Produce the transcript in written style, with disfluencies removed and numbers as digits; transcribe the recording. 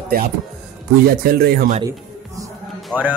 सकते हैं आप, पूजा चल रही है हमारी। और।